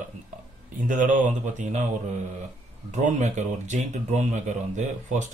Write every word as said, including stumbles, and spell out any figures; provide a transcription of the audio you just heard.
இந்த தடவை வந்து பார்த்தீங்கன்னா ஒரு ட்ரோன் மேக்கர், ஒரு giant drone maker வந்து ஃபர்ஸ்ட்.